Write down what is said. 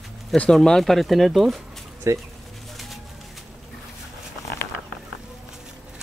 ¿Es normal para tener dos? Sí.